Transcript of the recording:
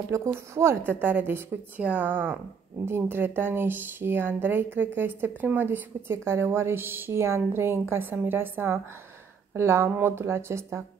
Mi-a plăcut foarte tare discuția dintre Dani și Andrei. Cred că este prima discuție care o are și Andrei în Casa Mireasa la modul acesta.